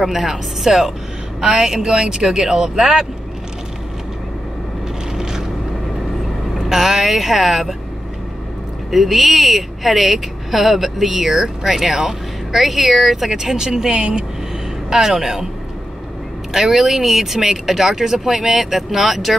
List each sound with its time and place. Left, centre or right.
0.0 s speech: centre
5.1 s vehicle: centre
6.7 s speech: centre
8.9 s speech: centre
13.3 s speech: centre
14.9 s speech: centre
16.5 s speech: centre